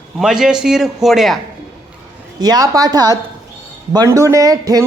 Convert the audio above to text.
मजेशीर होड्या. या पाठात बंडूने.